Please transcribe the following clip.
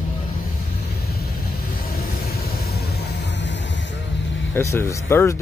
This is Thursday.